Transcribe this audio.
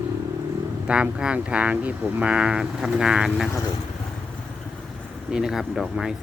ตามข้างทางที่ผมมาทำงานนะครับผม นี่นะครับ ดอกไม้